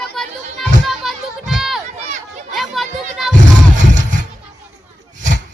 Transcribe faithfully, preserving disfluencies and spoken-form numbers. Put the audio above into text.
बंदूक ना उडव, बंदूक ना, ए बंदूक ना उडव.